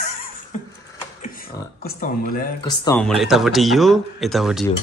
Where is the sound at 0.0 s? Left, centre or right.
Left.